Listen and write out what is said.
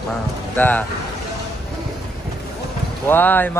Да. Voy.